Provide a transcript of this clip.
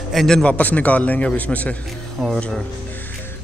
Engine वापस निकाल लेंगे अब इसमें से और।